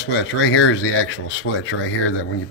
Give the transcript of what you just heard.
Switch right here is the actual switch right here that when you